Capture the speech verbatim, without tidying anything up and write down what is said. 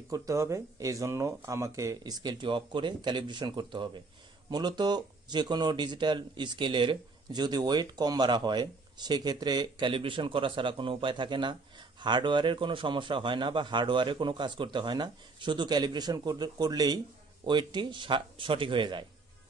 করতে হবে, এই জন্য আমাকে স্কেলটি অফ করে ক্যালিব্রেশন করতে হবে। মূলত যে কোনো ডিজিটাল স্কেলের যদি ওয়েট কম বাড়া হয়, সেক্ষেত্রে ক্যালিব্রেশন করা ছাড়া কোনো উপায় থাকে না। হার্ডওয়্যারের কোনো সমস্যা হয় না বা হার্ডওয়্যারে কোনো কাজ করতে হয় না, শুধু ক্যালিব্রেশন করলেই ওয়েটটি সঠিক হয়ে যায়।